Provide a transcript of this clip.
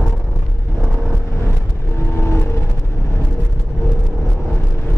(no speech)